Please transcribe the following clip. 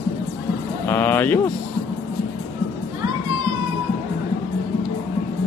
Ayos.